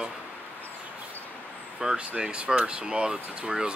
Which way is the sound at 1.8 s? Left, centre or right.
Centre.